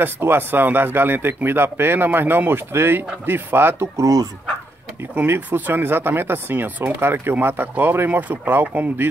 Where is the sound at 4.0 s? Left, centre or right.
Right.